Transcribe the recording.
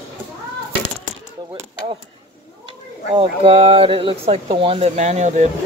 Oh God, it looks like the one that Manuel did.